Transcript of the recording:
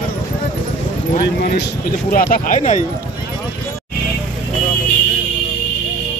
গরিব মানুষ এই যে পুরো আতা খায় নাই।